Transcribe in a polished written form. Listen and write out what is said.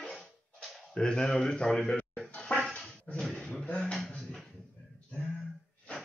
Det er sådan noget lystavle i bæltet. Og så lige ud der, og så lige ud der.